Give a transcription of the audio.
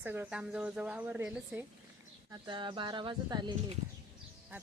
सगळं काम जवळजवळ आवरलेलंच आहे. आता 12 वाजत आलेले आहेत.